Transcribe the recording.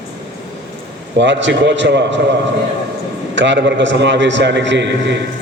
వార్షికోత్సవ కార్యవర్గ సమావేశానికి.